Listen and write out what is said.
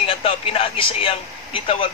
Nga tao pinaagi sa iyang gitawag.